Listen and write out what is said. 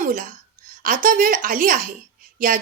मुला, आता वेळ आली आहे. या.